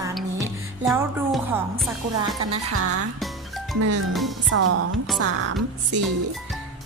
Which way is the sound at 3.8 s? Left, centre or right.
Right.